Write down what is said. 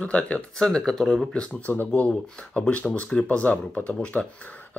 Результате это цены, которые выплеснутся на голову обычному скрипозавру, потому что